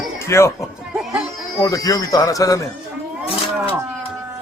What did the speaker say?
귀여워. 오늘도 귀요미 또 하나 찾았네요.